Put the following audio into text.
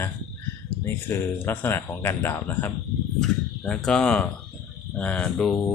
นี่คือลักษณะของกันดาบนะครับ แล้วก็ ดู